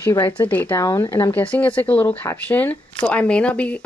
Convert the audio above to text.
She writes a date down, and I'm guessing it's like a little caption. So I may not be